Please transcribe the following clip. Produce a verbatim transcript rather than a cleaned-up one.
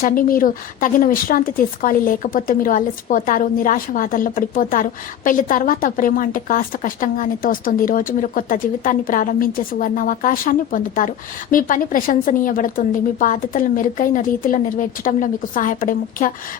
మీరు తగిన విశ్రాంతి తీసుకోవాలి. లేకపోతే మీరు అలసిపోతారు, నిరాశవాదంలో పడిపోతారు. పెళ్లి తర్వాత ప్రేమ అంటే కాస్త కష్టంగానే తోస్తుంది. ఈ రోజు మీరు కొత్త జీవితాన్ని ప్రారంభించే సువర్ణ అవకాశాన్ని పొందుతారు. మీ పని ప్రశంసనీయబడుతుంది. మీ బాధ్యతలను మెరుగైన రీతిలో నెరవేర్చడంలో మీకు సహాయపడే ముఖ్య.